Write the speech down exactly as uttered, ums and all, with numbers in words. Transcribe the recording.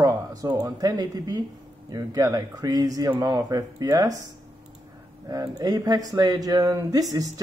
So on ten eighty p, you get like crazy amount of F P S. And Apex Legends, this is